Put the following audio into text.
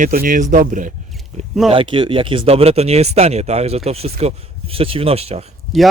To nie jest dobre. No. Jak jest dobre, to nie jest tanie, tak? Że to wszystko w przeciwnościach.